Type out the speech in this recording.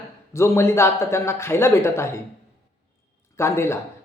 जो मलिदा आता त्यांना खायला भेटत आहे कांदेला.